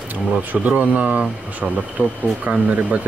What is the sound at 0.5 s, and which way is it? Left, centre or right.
Speech, right.